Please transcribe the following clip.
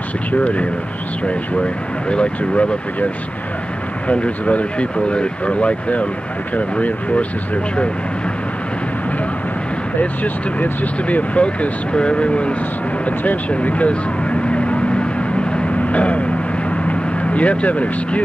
Security in a strange way. They like to rub up against hundreds of other people that are like them. It kind of reinforces their trait. It's just to be a focus for everyone's attention, because you have to have an excuse.